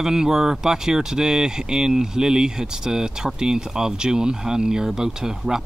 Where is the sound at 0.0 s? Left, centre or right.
Centre.